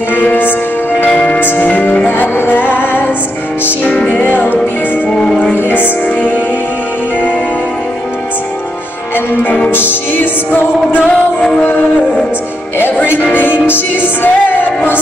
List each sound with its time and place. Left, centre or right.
0.1 s music: left
1.1 s music: left
1.4 s music: left
1.7 s music: left
4.1 s music: left
5.1 s music: centre
5.6 s music: left
9.7 s music: left
12.7 s music: left